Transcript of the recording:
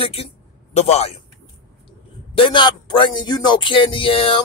Chicken, the volume. They're not bringing you no candy yam.